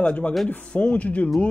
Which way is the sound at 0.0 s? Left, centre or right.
Left.